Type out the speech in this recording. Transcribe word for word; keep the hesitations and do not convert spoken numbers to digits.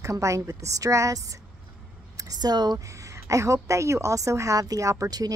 combined with the stress. So I hope that you also have the opportunity.